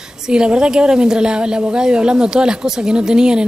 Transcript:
Sí, la verdad que ahora mientras la abogada iba hablando todas las cosas que no tenían en